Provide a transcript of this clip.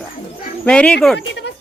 Very good.